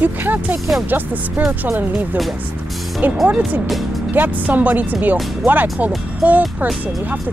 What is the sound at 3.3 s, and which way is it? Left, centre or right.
Speech, centre.